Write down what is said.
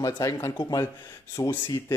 Mal zeigen kann, guck mal, so sieht